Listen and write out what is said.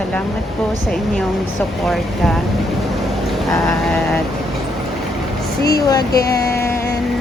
Salamat po sa inyong suporta. At see you again.